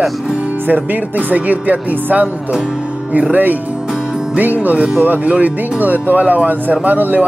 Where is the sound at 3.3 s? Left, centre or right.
Right.